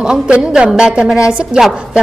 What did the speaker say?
Ống kính gồm 3 camera xếp dọc và.